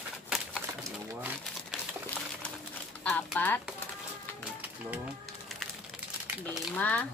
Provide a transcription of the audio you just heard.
Dalawa. Apat. Tatlo. Lima.